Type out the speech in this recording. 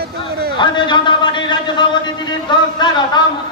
ভারতীয় জনতা পার্টির রাজ্য সভাপতি দিলীপ ঘোষ স্বাগতম।